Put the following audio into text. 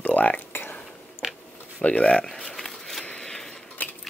Black. Look at that.